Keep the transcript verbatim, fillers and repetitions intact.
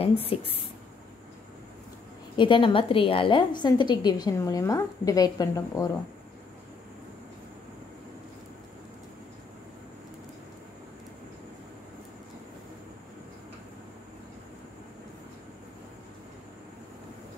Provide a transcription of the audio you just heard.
Six. இதை நம்ம த்ரீயால் synthetic division மூலிமா டிவைட் பண்ணுற போகிறோம்.